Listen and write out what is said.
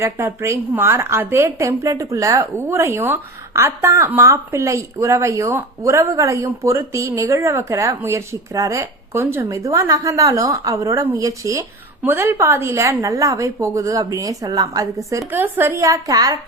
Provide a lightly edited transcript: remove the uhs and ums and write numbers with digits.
Director Premkumar அதே டெம்ப்ளேட்டுக்குள்ள ஊரையும் அத்தான் மாப்பிள்ளை உறவையும் உறவுகளையும் பொருத்தி நெகிழ வைக்கிற முயற்சிக்கிறாரு. கொஞ்சம் மெதுவா நகர்ந்தாலும் அவரோட முயற்சி முதல் பாதியில நல்லாவே போகுது அப்படின்னே சொல்லலாம். அதுக்கு சரியா கேரக்டர்.